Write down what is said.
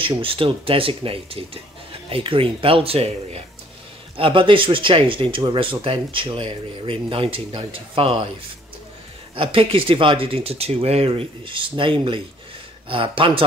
Was still designated a green belt area, but this was changed into a residential area in 1995. PIK is divided into two areas, namely Pantai.